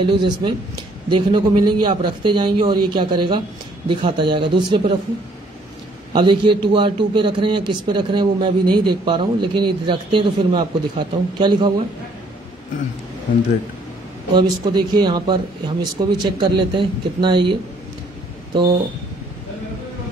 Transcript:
Values इसमें देखने को मिलेंगी। आप रखते जाएंगे और ये क्या करेगा, दिखाता जाएगा। दूसरे पे रखूँ, अब देखिए 2R2 पे रख रहे हैं या किस पे रख रहे हैं वो मैं अभी नहीं देख पा रहा हूँ, लेकिन ये रखते हैं तो फिर मैं आपको दिखाता हूँ क्या लिखा हुआ है, 100। तो अब इसको देखिए यहाँ पर हम इसको भी चेक कर लेते हैं कितना है ये। तो।